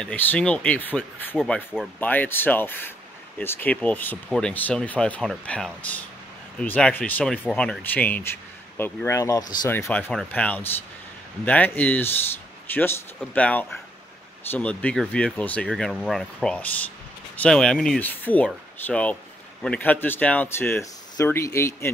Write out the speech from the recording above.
And a single 8-foot 4x4 by itself is capable of supporting 7,500 pounds. It was actually 7,400 and change, but we round off to 7,500 pounds. And that is just about some of the bigger vehicles that you're going to run across. So anyway, I'm going to use four. So we're going to cut this down to 38